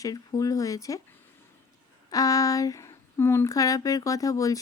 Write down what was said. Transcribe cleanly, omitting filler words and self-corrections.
ফুল হয়েছে। আর মন খারাপের কথা বলছি।